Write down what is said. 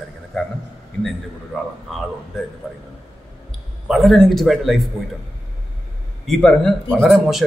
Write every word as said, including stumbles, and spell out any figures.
കാരണം ഇന്ന് എൻ്റെ കൂടെ ഒരാൾ ആളുണ്ട് എന്ന് പറയുന്നത്. വളരെ നെഗറ്റീവായിട്ട് ലൈഫ് പോയിട്ടുണ്ട്. ഈ പറഞ്ഞ വളരെ മോശം.